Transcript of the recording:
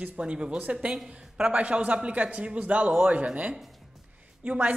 Disponível você tem para baixar os aplicativos da loja, né? E o mais